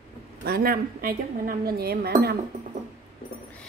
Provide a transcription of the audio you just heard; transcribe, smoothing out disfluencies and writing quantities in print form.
Mã 5, ai chốt mã 5 lên nhà em mã 5.